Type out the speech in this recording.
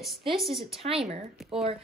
This is a timer, or